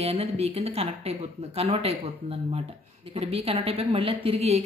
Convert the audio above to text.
అనేది బి కింద కనెక్ట్ అయిపోతుంది, కన్వర్ట్ అయిపోతుంది అనమాట. ఇక్కడ బి కనెక్ట్ అయిపోయాక మళ్ళీ తిరిగి ఏ.